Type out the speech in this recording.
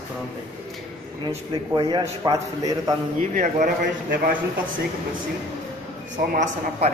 Pronto aí. Como a gente explicou aí, as quatro fileiras tá no nível e agora vai levar a junta seca por cima. Só massa na parede.